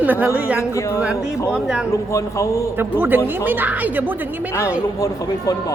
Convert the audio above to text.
หรือยังสถานที่พร้อมยัง ลุงพลเขา จะพูดอย่างนี้ไม่ได้จะพูดอย่างนี้ไม่ได้ อ้าวลุงพลเขาเป็นคนบอก